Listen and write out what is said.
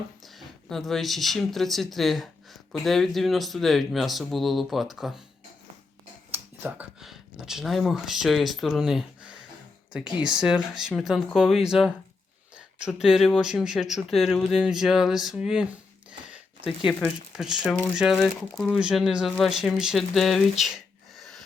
На 27,33. По 9,99 м'ясо було, лопатка. І так, починаємо з цієї сторони. Такий сир сметанковий за 4,84 один взяли собі. Таке печиво взяли кукурудзяне за 2,79.